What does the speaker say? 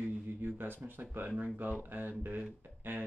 You guys smash like button, ring bell, and.